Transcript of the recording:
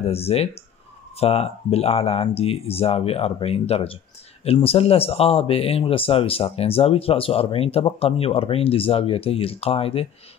الزيت، فبالأعلى عندي زاوية 40 درجة. المثلث ABE متساوي ساقين، زاوية رأسه 40، تبقى 140 لزاويتي القاعدة.